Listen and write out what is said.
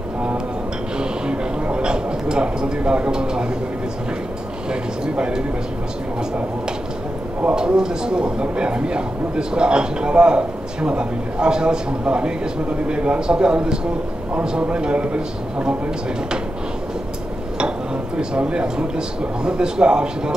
अमेरिकामा अब अस्तिको राष्ट्रपति बाराक ओबामा जाँदाखेरि पनि के छ भने त्यहाँ के छ भने बाहिर नै बस्ने अवस्था हो। अब अरू देशको भन्दा पनि हामी हाम्रो देशको आवश्यकता र क्षमता दुइटै, आवश्यकता र क्षमता, हामी यसमा कतिपय कुराहरू सबै अरू देशको अनुसरण पनि गरेर पनि सम्भव पनि छैन। त्यो हिसाबले हाम्रो देशको आवश्यकता।